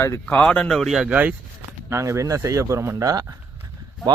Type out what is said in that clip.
இது காடண்டபடியா காய்ஸ், நாங்கள் என்ன செய்ய போகிறோம்டா.